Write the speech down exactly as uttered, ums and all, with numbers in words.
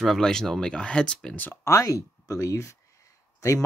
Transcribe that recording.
Revelation that will make our head spin. So I believe they might.